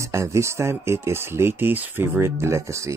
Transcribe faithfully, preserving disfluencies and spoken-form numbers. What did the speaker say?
And this time it is Leyte's favorite delicacy.